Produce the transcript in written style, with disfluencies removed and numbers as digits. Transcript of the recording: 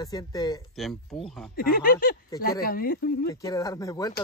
Se siente. Que empuja. Ajá, que quiere darme vuelta.